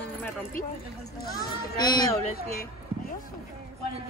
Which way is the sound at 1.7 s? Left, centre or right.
Centre.